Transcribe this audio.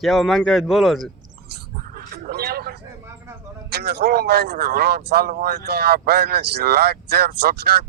કેવા માંગતા હોય તો બોલો. એને શું માંગ્યું? વ્લોગ ચાલુ હોય તો આ ભાઈને like, share, subscribe.